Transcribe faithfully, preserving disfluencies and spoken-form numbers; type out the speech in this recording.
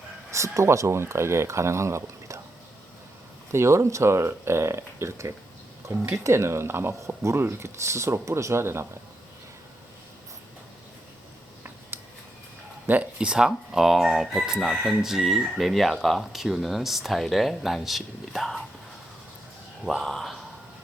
습도가 좋으니까 이게 가능한가 봅니다. 근데 여름철에 이렇게 건기 때는 아마 물을 이렇게 스스로 뿌려줘야 되나 봐요. 네, 이상 어, 베트남 현지 매니아가 키우는 스타일의 난실입니다. 와.